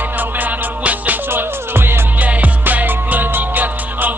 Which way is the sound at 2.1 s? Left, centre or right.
Right.